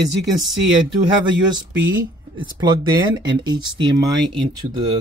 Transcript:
As you can see, I do have a USB. It's plugged in and HDMI into the